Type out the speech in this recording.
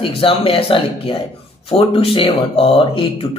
exam में ऐसा लिख के आए 4 to 7 और 8 to